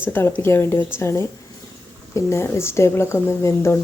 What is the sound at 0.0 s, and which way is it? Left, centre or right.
A woman's voice, centre.